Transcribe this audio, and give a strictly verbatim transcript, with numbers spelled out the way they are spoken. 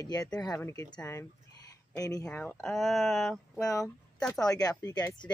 Yet they're having a good time. Anyhow, uh, well, that's all I got for you guys today.